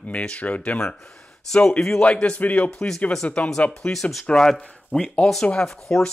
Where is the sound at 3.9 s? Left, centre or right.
Centre.